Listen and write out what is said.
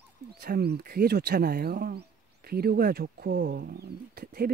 참 그게 좋잖아요. 비료가 좋고.